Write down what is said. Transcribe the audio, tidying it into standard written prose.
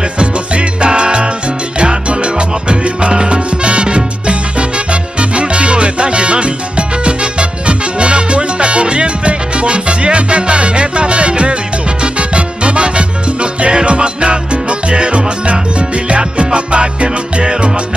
Esas cositas que ya no le vamos a pedir más. Último detalle, mami. Una cuenta corriente con 7 tarjetas de crédito. No más. No quiero más nada, no quiero más nada. Dile a tu papá que no quiero más nada.